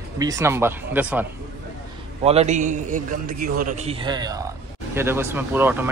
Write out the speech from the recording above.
20 number, this one. Already एक गंदगी हो रखी है यार। ये देखो इसमें पूरा ऑटोमेटिक।